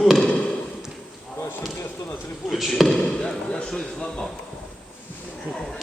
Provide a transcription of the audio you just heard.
Ваше місто на трибуні. Включіть. Я щось зламав.